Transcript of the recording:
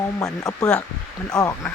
เหมือนเอาเปลือกมันออกนะคะ